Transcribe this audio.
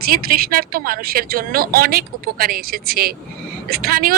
তৃষ্ণার্ত মানুষের জন্য অনেক উপকারে এসেছে। স্থানীয়।